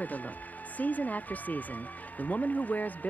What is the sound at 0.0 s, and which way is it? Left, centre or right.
Speech, left.